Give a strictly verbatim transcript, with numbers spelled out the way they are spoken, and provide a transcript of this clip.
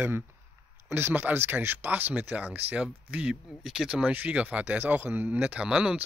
Ähm, und es macht alles keinen Spaß mit der Angst, ja. Wie, ich gehe zu meinem Schwiegervater, der ist auch ein netter Mann und